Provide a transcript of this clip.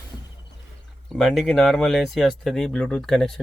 బండికి normal AC వస్తుంది, Bluetooth connection.